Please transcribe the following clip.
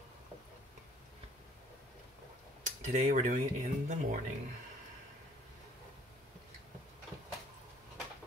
Today we're doing it in the morning.